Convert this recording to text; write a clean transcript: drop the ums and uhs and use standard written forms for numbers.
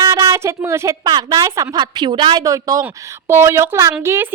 น้าได้เช็ดมือเช็ดปากได้สัมผัสผิวได้โดยตรง โปรยกลัง